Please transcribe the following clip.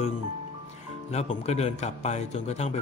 ง แล้วผมก็เดินกลับไปจนกระทั่งไป